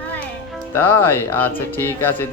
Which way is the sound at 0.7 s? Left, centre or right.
Centre.